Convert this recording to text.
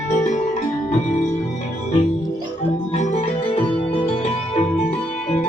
(no speech)